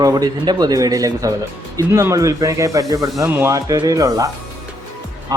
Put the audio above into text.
പ്രോപ്പർട്ടീസിന്റെ പുതിയ വീഡിയോയിലേക്ക് സ്വാഗതം. ഇന്ന് നമ്മൾ വിൽപ്പനയ്ക്കായി പരിചയപ്പെടുത്തുന്നത് മൂവാറ്റുപുഴയിലുള്ള